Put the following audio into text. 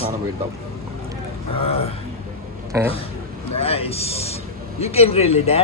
സാധനം പോയിട്ടുണ്ടാവും. Nice. You can really dance.